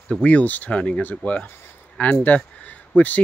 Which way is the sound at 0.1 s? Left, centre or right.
Left.